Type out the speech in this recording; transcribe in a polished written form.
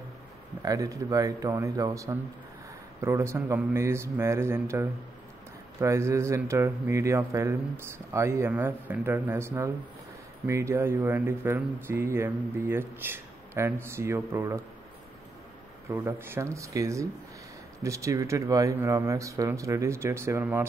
Edited by Tony Lawson. Production companies Marriage Enterprises, Intermedia Films, IMF International Media, UND Film GmbH and CO Productions KG. Distributed by Miramax Films. Release date 7 March.